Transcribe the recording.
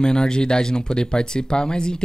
Menor de idade não poder participar, mas